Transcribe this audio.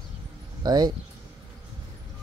Đấy.